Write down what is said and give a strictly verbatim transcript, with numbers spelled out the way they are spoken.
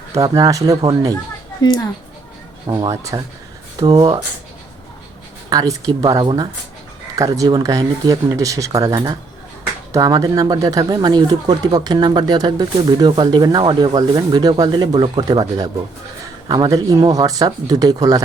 তো আপনার আসলে ফোন নেই? না। ও আচ্ছা, তো আর স্কিপ বাড়াবো না, কারো জীবন কাহিনী দুই এক মিনিটে শেষ করা যায় না। তো আমাদের নাম্বার দেওয়া থাকবে, মানে ইউটিউব কর্তৃপক্ষের নাম্বার দেওয়া থাকবে। কেউ ভিডিও কল দিবেন না, অডিও কল দিবেন। ভিডিও কল দিলে ব্লক করতে বাধ্য থাকবো। আমাদের ইমো, হোয়াটসঅ্যাপ দুটোই খোলা।